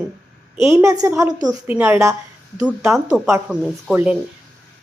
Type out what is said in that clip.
এই ম্যাচে ভারতীয় স্পিনাররা দুর্দান্ত পারফরমেন্স করলেন।